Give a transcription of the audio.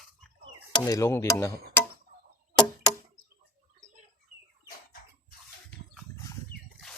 มันได้ลงดินนะครับ